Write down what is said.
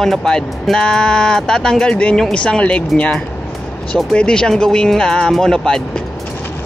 Monopod na tatanggal din yung isang leg niya. So pwede siyang gawing monopod.